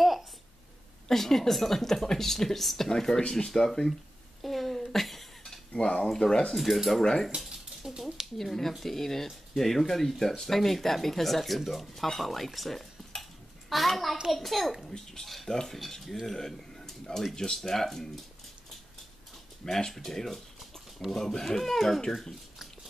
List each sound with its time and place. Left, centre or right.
1.0 s speech: centre
4.4 s a sound: centre
5.7 s cutlery: left
6.0 s speech: centre
6.5 s speech: centre
7.2 s a sound: centre
8.4 s speech: centre
16.3 s a sound: centre
17.2 s speech: centre
19.6 s speech: centre